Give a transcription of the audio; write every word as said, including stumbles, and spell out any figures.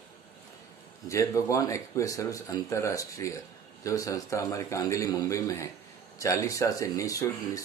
जय भगवान acupressure service अंतर्राष्ट्रीय जो संस्था हमारी कांदिवली मुंबई में है, चालीस साल से निःशुल्क।